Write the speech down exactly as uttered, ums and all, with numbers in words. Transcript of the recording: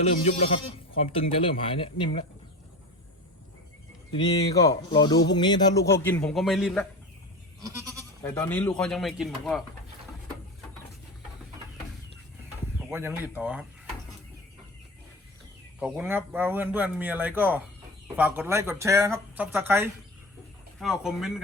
เริ่มยุบแล้วครับ ความตึงจะเริ่มหายเนี่ยนิ่มแล้ว ทีนี้ก็รอดูพรุ่งนี้ถ้าลูกเขากินผมก็ไม่รีดแล้ว แต่ตอนนี้ลูกเขายังไม่กินผมก็ ผมก็ยังรีดต่อครับ ขอบคุณครับเพื่อนเพื่อนๆมีอะไรก็ฝากกดไลค์กดแชร์นะครับ subscribe แล้วก็คอมเมนต์